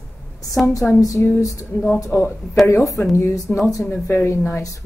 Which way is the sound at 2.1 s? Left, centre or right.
Left.